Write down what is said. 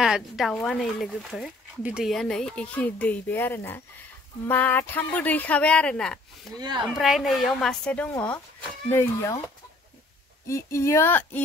दाउआ नै लोगोफोर, बिदैया नै बेखिनि दैबाय आरोना, माथामबो दैखाबाय आरोना। ओमफ्राय नैयाव मासे दङ, नैयाव इयो।